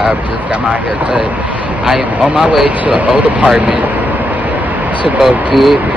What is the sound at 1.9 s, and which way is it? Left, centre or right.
Speech, centre.